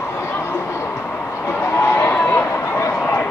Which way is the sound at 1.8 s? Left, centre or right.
Left.